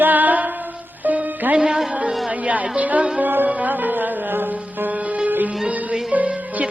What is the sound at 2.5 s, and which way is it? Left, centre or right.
Music, right.